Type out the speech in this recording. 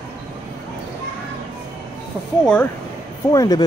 For four individuals.